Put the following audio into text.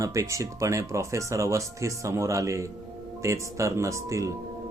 अनपेक्षितपणे प्रोफेसर अवस्थी समोर आले. तेच तर नसतील.